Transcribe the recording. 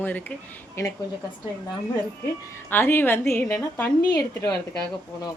இருக்குது, எனக்கு கொஞ்சம் கஷ்டம் இல்லாமல் இருக்குது. ஹரி வந்து என்னென்னா தண்ணி எடுத்துகிட்டு வரதுக்காக போனோம்.